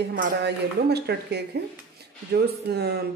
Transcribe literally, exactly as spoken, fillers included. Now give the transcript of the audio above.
हमारा yellow mustard cake है जो।